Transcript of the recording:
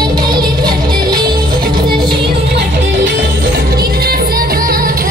जशी उमटली.